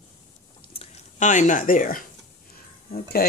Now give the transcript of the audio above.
I'm not there. Okay.